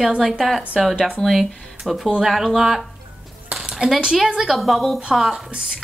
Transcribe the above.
Like that, so definitely would pull that a lot. And then she has like a bubble pop.